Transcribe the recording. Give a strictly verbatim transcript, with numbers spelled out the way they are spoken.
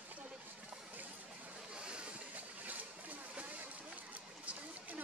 Tole.